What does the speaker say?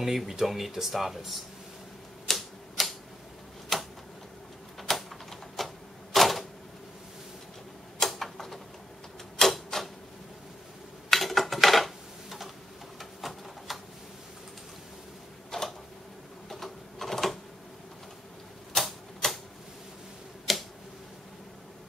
We don't need the starters.